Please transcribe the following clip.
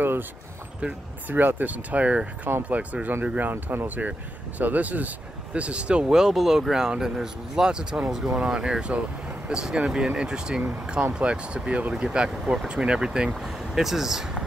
Goes throughout this entire complex. There's underground tunnels here. So this is still well below ground, and there's lots of tunnels going on here. So this is going to be an interesting complex to be able to get back and forth between everything. This is